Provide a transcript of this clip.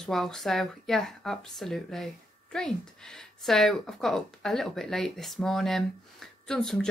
As well. So yeah, absolutely drained. So I've got up a little bit late this morning, done some